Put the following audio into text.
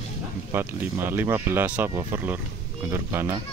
4, 5, 15 subwoofer lur Guntur Bana.